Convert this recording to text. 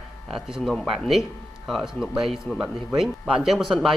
ជាសំណុំបែបនេះ ហើយសំណុំ B ជាសំណុំបែបនេះវិញ។ បាទអញ្ចឹងបើសិនបើ